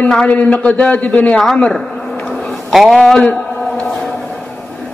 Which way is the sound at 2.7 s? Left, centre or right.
Centre.